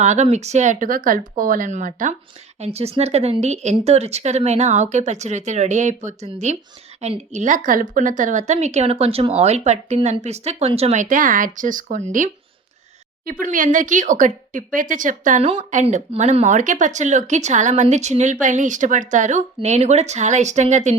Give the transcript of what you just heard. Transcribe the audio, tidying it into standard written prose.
బాగా మిక్స్ అయ్యేట్టుగా కలుపుకోవాలన్నమాట. అండ్ చూస్తున్నారు కదండి, ఎంతో రుచికరమైన ఆవకాయ పచ్చడి అయితే రెడీ అయిపోతుంది. అండ్ ఇలా కలుపుకున్న తర్వాత మీకు ఏమైనా కొంచెం ఆయిల్ పట్టింది అనిపిస్తే కొంచెం అయితే యాడ్ చేసుకోండి. ఇప్పుడు మీ అందరికీ ఒక టిప్ అయితే చెప్తాను. అండ్ మనం మామిడికాయ పచ్చళ్ళలోకి చాలామంది చిన్నుల్లిపాయలని ఇష్టపడతారు. నేను కూడా చాలా ఇష్టంగా తింటాను.